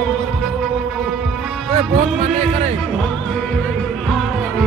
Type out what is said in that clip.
Bahut mane kare.